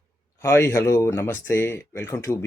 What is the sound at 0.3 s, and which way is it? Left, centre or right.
Speech, left.